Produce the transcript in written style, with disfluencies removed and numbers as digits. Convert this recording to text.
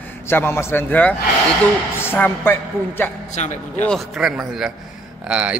Sama Mas Rendra itu sampai puncak. Sampai puncak. Wah, keren Mas Rendra. Nah,